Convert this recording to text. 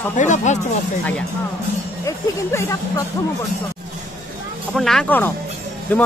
ଏଇଟା ଫାଷ୍ଟ ବର୍ଷ। ଆଜ୍ଞା। ଏଠି କିନ୍ତୁ ଏଇଟା ପ୍ରଥମ ବର୍ଷ। ଆପଣ ନାଁ କ'ଣ?